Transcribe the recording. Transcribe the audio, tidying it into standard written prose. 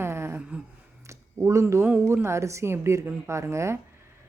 உளுந்தும் ஊறின அரிசியும் எப்படி இருக்குன்னு பாருங்கள்.